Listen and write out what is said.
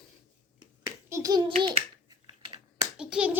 İkinci.